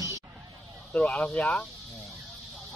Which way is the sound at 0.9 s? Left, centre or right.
Centre.